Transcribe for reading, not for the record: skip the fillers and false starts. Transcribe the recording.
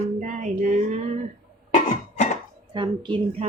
ำได้นะ ทำกินท